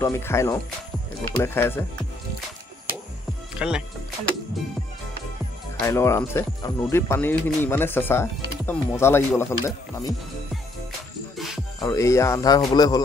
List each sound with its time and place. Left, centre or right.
0.0 s speech: centre
3.5 s speech: centre
5.8 s speech: centre
11.3 s music: centre
11.8 s speech: centre